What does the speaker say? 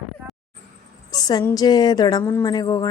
ಸಂಜೆ ದೊಡ್ಡಮ್ಮನ ಮನೆಗೆ ಹೋಗೋಣ.